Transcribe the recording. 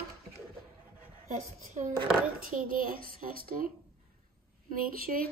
Let's turn on the TDS tester. Make sure